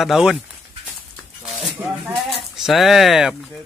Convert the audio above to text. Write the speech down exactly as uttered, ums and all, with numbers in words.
Daun. Sep.